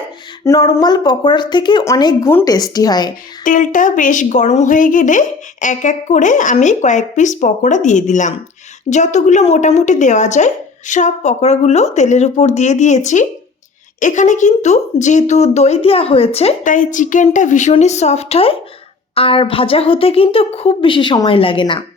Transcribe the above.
Normal পকোড়ার থেকে অনেক গুণ টেস্টি হয়। তেলটা বেশ গরম হয়ে গেলে এক এক করে আমি কয়েক পিস পকোড়া দিয়ে দিলাম। যতগুলো মোটামুটি দেওয়া যায় সব পকোড়াগুলো তেলের উপর দিয়ে দিয়েছি। এখানে কিন্তু যেহেতু দই দেওয়া হয়েছে তাই চিকেনটা ভীষণই সফট হয় আর ভাজা হতে কিন্তু খুব বেশি সময় লাগে না।